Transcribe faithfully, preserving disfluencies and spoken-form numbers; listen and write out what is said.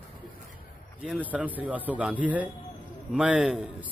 राजेंद्र शरण श्रीवास्तव गांधी है। मैं।